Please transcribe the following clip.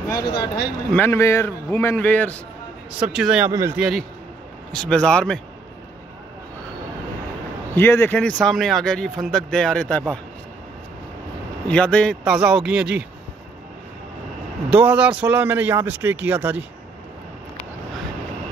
Man where, women where, सब चीज़ें यहाँ पे मिलती हैं जी इस बाज़ार में। ये देखें जी सामने आ गया जी फंदक दयार तैबा, यादें ताज़ा हो गई हैं जी। 2016 में मैंने यहाँ पे स्टे किया था जी।